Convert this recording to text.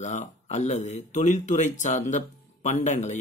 அல்லது தொழில்துறை சார்ந்த பண்டங்களை.